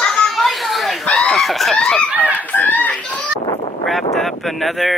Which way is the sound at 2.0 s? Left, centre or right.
Right.